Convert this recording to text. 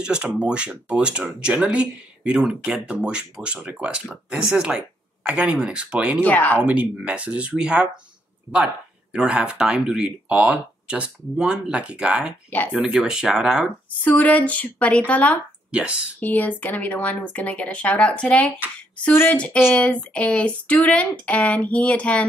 Just a motion poster. Generally, we don't get the motion poster request, but this is like, I can't even explain you how many messages we have, but we don't have time to read all. Just one lucky guy. Yes. You want to give a shout out? Suraj Paritala. Yes. He is going to be the one who's going to get a shout out today. Suraj is a student and he attends